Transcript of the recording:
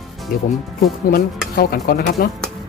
เดี๋ยวผมคลุกให้มันเข้ากั๋นก่อนนะครับเนาะ